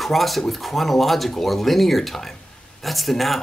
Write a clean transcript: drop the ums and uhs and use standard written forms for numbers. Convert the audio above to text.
Cross it with chronological or linear time. That's the now.